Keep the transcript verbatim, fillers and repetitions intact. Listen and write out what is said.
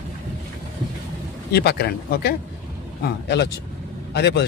ఈ పక్క రండి. ఓకే, ఆ, వెళ్ళొచ్చు అదే పొజిషన్.